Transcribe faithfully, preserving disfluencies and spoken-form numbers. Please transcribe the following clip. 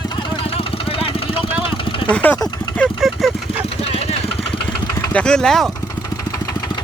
ไม่ได้ที่ยกแล้วอ่ะ จะขึ้นแล้ว